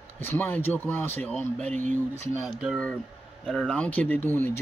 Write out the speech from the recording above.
If somebody joke around, say, oh, I'm better than you, this and that, dirt, I don't care if they're doing the